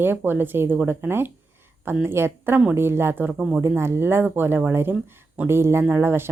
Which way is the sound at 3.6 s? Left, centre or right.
Right.